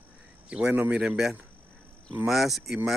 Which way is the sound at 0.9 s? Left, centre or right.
Centre.